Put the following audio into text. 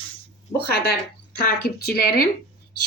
Bu kadar takipçilerim.